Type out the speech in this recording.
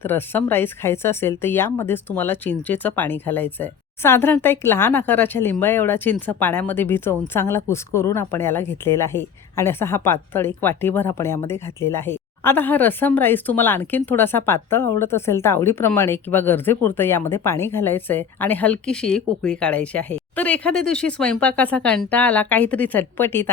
रसम rice खायचा असेल तर यामध्येच तुम्हाला चिंचेचं पाणी घालायचं आहे. साधारणतः एक लहान आकाराच्या लिंबा एवढा चिंच पाण्यामध्ये भिजवून चांगला कुस्करून आपण याला घेतलेला आहे आणि असा हा पातळ एक वाटीभर आपण यामध्ये घातलेला आहे. आता हा रसम राईस तुम्हाला आणखीन थोडासा पातळ आवडत असेल तर आवडीप्रमाणे किंवा गरजेपुरतं यामध्ये पाणी घालायचं आहे आणि हलकीशी एक उकळी काढायची आहे. तर एखाद्या दिवशी स्वयंपाकाचा कंटाळा आला, काहीतरी चटपटीत.